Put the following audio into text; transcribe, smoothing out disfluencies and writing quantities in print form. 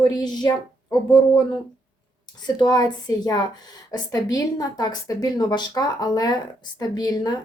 Запоріжжя, оборону. Ситуація стабільна, так, стабільно важка, але стабільна.